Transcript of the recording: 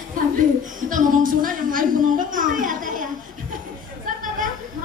Kita ngomong Sunda, yang lain bengong-bengong. Itu ya, Teh, ya. Sok, Teteh.